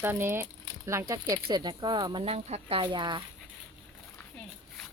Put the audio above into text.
ตอนนี้หลังจากเก็บเสร็จนะก็มานั่งพักกายา